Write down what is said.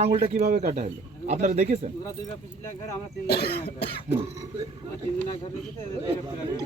আঙুলটা কিভাবে কাটা হলো আপনারা দেখেছেন? ওরা দুই বাপ ছিল এক ঘরে, আমরা তিনজন ছিলাম এক ঘরে। আমরা তিনজন এক ঘরে রেখেছে, এদের দুই বাপ।